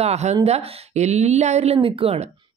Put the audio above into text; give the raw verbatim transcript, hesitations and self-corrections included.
അഹന്ത എല്ലാവരിലും നിൽക്കുകയാണ്.